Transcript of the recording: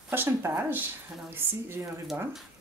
Prochaine page. Alors ici, j'ai un ruban.